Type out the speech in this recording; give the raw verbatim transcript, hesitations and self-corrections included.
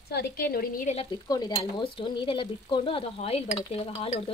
So ಅದಕ್ಕೆ ನೋಡಿ ನೀರೆಲ್ಲ ಬಿಟ್ಕೊಂಡಿದೆ ಆಲ್ಮೋಸ್ಟು. ನೀರೆಲ್ಲ ಬಿಟ್ಕೊಂಡು ಅದು ಆಯಿಲ್ ಬರುತ್ತೆ. ಇವಾಗ ಹಾಲು.